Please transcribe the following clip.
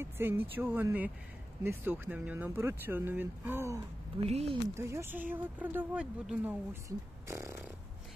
Це нічого не сохне в нього. Наоборот, що воно він. О, блін, та я ж його продавати буду на осінь.